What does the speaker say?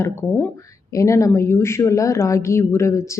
இருக்கும். ஏன்னா நம்ம யூஸ்வலாக ராகி ஊற வச்சு.